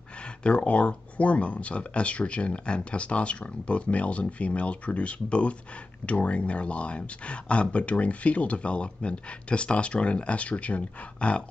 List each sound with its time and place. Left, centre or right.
0.4 s speech: left